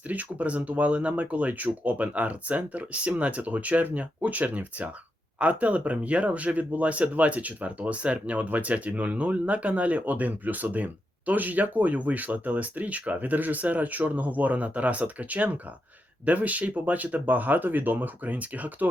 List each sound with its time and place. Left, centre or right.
0.1 s speech: right